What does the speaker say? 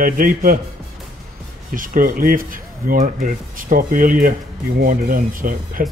Go deeper, you screw it left. If you want it to stop earlier, you wind it in. So it